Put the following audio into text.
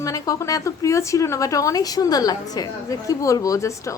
মানে কখনো এত প্রিয় ছিল না, বাট অনেক সুন্দর লাগছে যে কি বলবো, জাস্ট।